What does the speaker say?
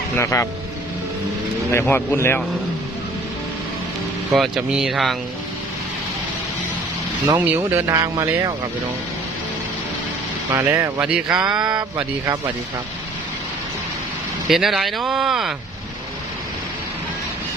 นะครับ ไปฮอดพุ่นแล้ว ก็จะมีทาง น้องหมิวเดินทางมาแล้วครับพี่น้อง มาแล้วสวัสดีครับสวัสดีครับสวัสดีครับ เป็นอะไรเนาะ